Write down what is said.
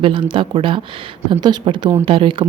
సభ్యులంతా కూడా సంతోషపడుతూ ఉంటారు. ఇక.